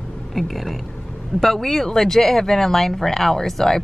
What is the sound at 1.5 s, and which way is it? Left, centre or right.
A man's voice, centre.